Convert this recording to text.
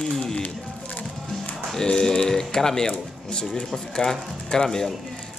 caramelo, uma cerveja para ficar caramelo.